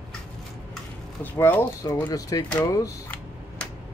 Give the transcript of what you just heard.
as well, so we'll just take those.